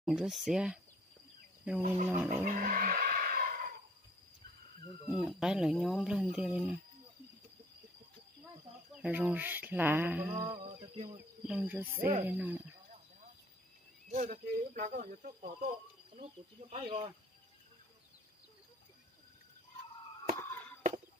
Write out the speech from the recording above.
Rất xía rồi nó rồi cái lời nhóm lên đi lên nè rồi là đông rất xía lên nè.